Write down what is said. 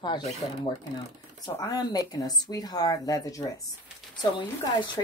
Project that I'm working on. So I am making a sweetheart leather dress. So when you guys